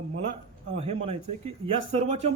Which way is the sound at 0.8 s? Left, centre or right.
Right.